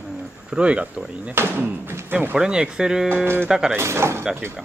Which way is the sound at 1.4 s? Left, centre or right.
Right.